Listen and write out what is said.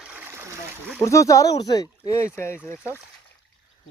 উঠছে উঠছে, আরে উঠছে, এই দেখছ।